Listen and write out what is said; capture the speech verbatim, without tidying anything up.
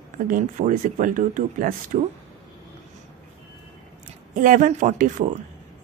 Again four is equal to two plus two. eleven forty-four.